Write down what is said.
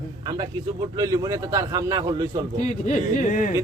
আমরা কিছু ভোট লইলি মনে তো তার খাম না করলেই চলবো।